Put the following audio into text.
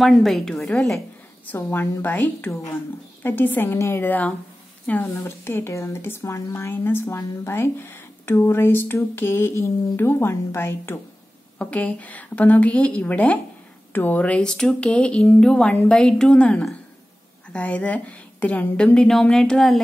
1 by 2 വരും അല്ലേ? So 1 by 2 വന്നു. That is എങ്ങനെ എഴുതാം? ഞാൻ ഒന്ന് വൃത്തിയായിട്ട് എഴുതാം. That is 1 minus 1 by 2 raise to k into 1 by 2. Okay, അപ്പോൾ നോക്കിക്കേ, ഇവിടെ 2 raise to k into 1 by 2 എന്നാണ്. അതായത് ഇത് രണ്ടും ഡിനോമിനേറ്റർ അല്ലേ?